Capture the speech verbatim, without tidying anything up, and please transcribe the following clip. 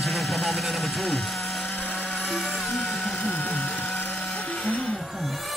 Gonna come home in at number two.